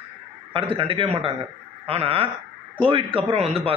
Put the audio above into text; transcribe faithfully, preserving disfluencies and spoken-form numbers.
அடுத்து கண்டுக்கவே மாட்டாங்க. ஆனால் கோவிட்க்கு அப்புறம் வந்து.